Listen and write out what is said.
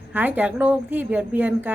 หายจากโรคที่เบียดเบียนก